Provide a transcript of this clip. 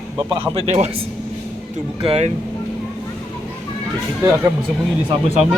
Bapak hampir tewas. Itu bukan. Okay, kita akan bersembunyi di sama-sama.